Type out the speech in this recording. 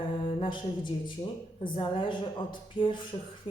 Naszych dzieci zależy od pierwszych chwil.